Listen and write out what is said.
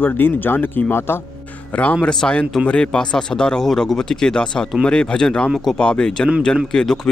दीन जानकी माता। राम रसायन तुम्हरे पासा, सदा रहो रघुपति के दासा। तुम्हरे भजन राम को पावे, जन्म जन्म के दुख।